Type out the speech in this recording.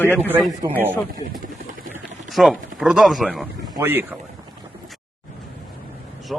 Українську мову. Що, продовжуємо. Поїхали. Що?